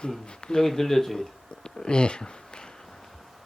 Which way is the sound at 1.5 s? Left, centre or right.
Left.